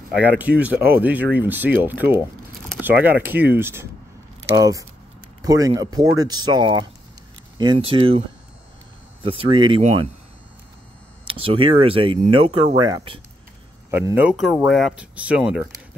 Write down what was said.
I got accused of, oh, these are even sealed. Cool. So I got accused of putting a ported saw into the 381. So here is a Nokra wrapped cylinder.